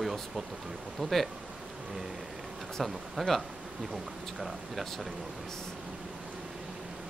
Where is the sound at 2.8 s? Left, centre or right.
Centre.